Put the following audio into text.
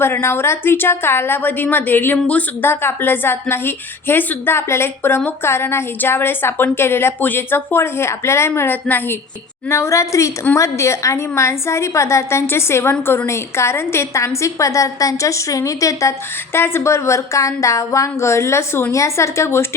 नवरात्रीच्या कालावधीमध्ये लिंबूसुद्धा कापलं जात नाही, हे सुद्धा आपल्याला एक प्रमुख कारण आहे ज्यावेळेस आपण केलेल्या पूजेचं फळ हे आपल्याला मिळत नाही. नवरात्रीत मद्य आणि मांसाहारी पदार्थांचे सेवन करू नये, कारण ते तामसिक पदार्थांच्या श्रेणीत येतात. त्याचबरोबर कांदा, वांग, लसूण यासारख्या गोष्टी.